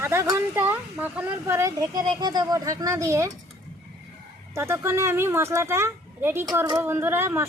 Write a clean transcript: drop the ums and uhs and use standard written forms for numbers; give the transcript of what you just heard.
আধা ঘন্টা মাখানোর পরে ঢেকে রেখে দেবো ঢাকনা দিয়ে। ততক্ষণে আমি মশলাটা রেডি করব বন্ধুরা।